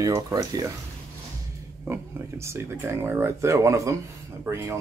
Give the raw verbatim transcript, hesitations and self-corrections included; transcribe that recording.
York right here. Oh, you can see the gangway right there, one of them. They're bringing on.